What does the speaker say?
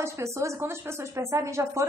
As pessoas, e quando as pessoas percebem, já foram.